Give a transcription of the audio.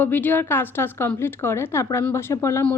ভিডিওর কাজ টাজ কমপ্লিট করে তারপর আমি বসে পড়লাম।